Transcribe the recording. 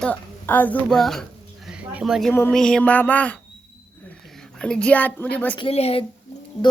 आजोबा, हे माझी मम्मी, हे मामा आणि जे आतमध्ये बसलेले आहेत.